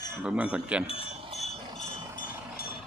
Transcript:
อำเภอเมืองขอนแก่น